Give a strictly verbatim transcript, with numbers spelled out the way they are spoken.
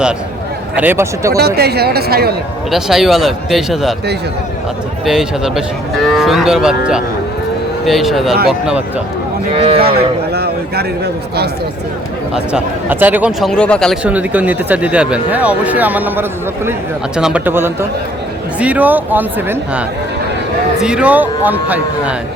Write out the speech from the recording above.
আর এই পাশেরটা কত? তেইশ হাজার, ওটা সাইওয়ালের। এটা শাহিওয়ালের তেইশ হাজার। তেইশ হাজার। আচ্ছা, তেইশ হাজার, বেশ সুন্দর বাচ্চা, তেইশ হাজার, বকনা বাচ্চা। ওই গাড়ির ব্যবস্থা। আচ্ছা আচ্ছা। আচ্ছা আচ্ছা, এরকম সংগ্রহ বা কালেকশন যদি কেউ নিতে চায় দিতে পারবেন? হ্যাঁ, অবশ্যই, আমার নাম্বারে যোগাযোগ করলেই দিতে পারবো। আচ্ছা, নাম্বারটা বলেন তো। Zero one seven হ্যাঁ zero one five হ্যাঁ।